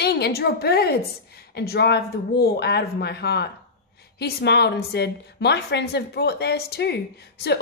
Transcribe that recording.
Sing and draw birds and drive the war out of my heart. He smiled and said, "My friends have brought theirs too. So